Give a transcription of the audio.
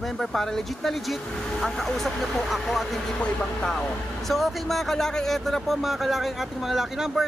Member para legit na legit ang kausap niyo po ako at hindi po ibang tao. So okay mga kalaki, eto na po mga kalaki ang ating mga lucky number.